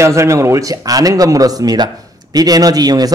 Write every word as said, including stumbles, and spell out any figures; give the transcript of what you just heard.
대한 설명으로 옳지 않은 것 물었습니다. 빛 에너지 이용해서.